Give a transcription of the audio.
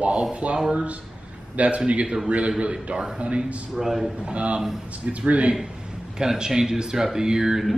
Wildflowers, that's when you get the really, really dark honeys. Right. It's really kind of changes throughout the year and